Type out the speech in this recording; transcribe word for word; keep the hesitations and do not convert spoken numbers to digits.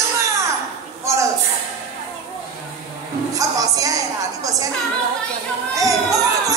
啊，我了，较大声的啦，你无声。欸，我。